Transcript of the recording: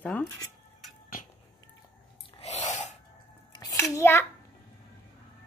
Siap.